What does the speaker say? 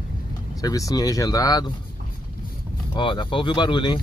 Servicinho agendado. Ó, dá pra ouvir o barulho, hein?